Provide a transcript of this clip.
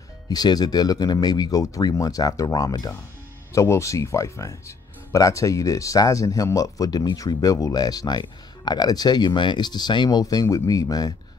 He says that they're looking to maybe go 3 months after Ramadan. So we'll see, fight fans. But I tell you this, sizing him up for Dmitry Bivol last night, I got to tell you, man, it's the same old thing with me, man.